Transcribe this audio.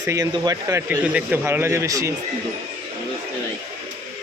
কিন্তু হোয়াইট কালারটা একটু দেখতে ভালো লাগে বেশি। নাই।